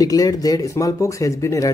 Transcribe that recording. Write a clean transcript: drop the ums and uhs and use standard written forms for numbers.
Declared that smallpox has been.